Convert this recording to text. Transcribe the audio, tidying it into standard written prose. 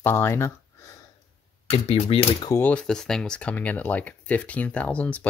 Fine. It'd be really cool if this thing was coming in at like 15 thousandths, but